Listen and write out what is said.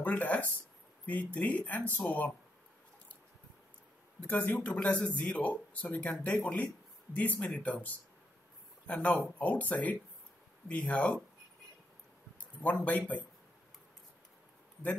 Double dash, P3 and so on. Because u triple dash is 0, so we can take only these many terms. And now outside we have 1 by pi. Then